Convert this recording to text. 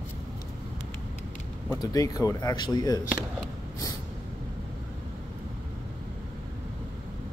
What the date code actually is.